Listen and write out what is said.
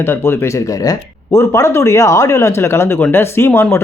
தற்போது பேசியிருக்காரு. ஒரு படத்துடைய ஆடியோ லான்ச்சில் கலந்து கொண்ட சீமான் மற்றும்